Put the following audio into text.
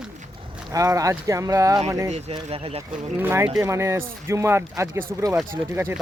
আর আজকে আমরা মানে নাইটে মানে জুম্মার আজকে শুক্রবার ছিল, ঠিক আছে।